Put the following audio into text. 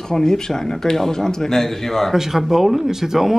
Gewoon hip zijn, dan kan je alles aantrekken. Nee, dat is niet waar. Als je gaat bowlen, is dit wel mooi.